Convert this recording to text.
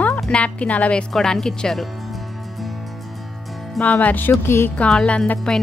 Napkin అలా వేసుకోవడానికి ఇచ్చారు. మా వర్షుకి కాళ్ళు అందకపోయినా.